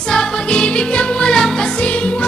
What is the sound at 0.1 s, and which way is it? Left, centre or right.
Music, left.